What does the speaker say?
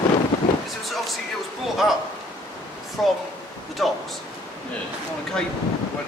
Because it was obviously, it was brought up from the docks on a cable. Went